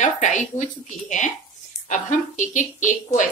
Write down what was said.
Fry हो चुकी है। अब हम एक एक एग को।